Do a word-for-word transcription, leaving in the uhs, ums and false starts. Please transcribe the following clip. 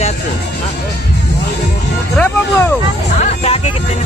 रे बाबू।